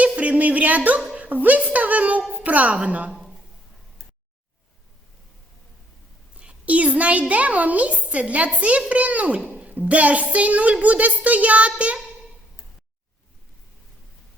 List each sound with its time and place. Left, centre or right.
0.0 s a sound: right
1.1 s a child's voice: right
6.4 s a child's voice: right